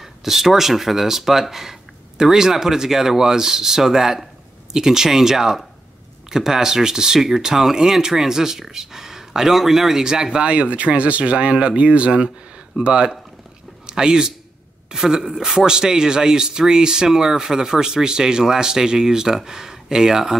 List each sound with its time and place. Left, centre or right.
0.0 s speech: centre
10.4 s a man's voice: right